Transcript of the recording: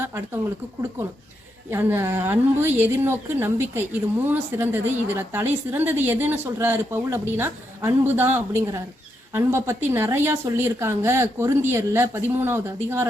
அடுத்தவங்களுக்கு கொடுக்கணும். அந்த அன்பு, எதிர்நோக்கு, நம்பிக்கை, இது மூணு சிறந்தது. இதுல தலை சிறந்தது எதுன்னு சொல்றாரு பவுல் அப்படின்னா அன்பு தான் அப்படிங்கிறாரு. அன்பை பத்தி நிறைய சொல்லியிருக்காங்க. கொரிந்தியர்ல 13வது அதிகாரம்.